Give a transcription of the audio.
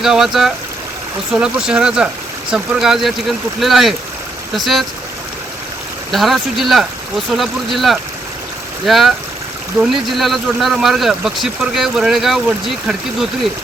गावाचा व सोलापूर शहराचा संपर्क आज या ठिकाणी तुटलेला आहे. तसेच धाराशिव जिल्हा व सोलापूर जिल्हा या दोन्ही जिल्ह्याला जोडणारा मार्ग बक्षीपरगे, वरळेगाव, वडजी, खडकी, धोत्री.